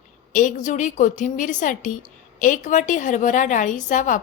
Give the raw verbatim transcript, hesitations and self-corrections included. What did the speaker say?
एक जुडी कोथिंबीरसाठी एक वाटी हरभरा डाळीचा वापर.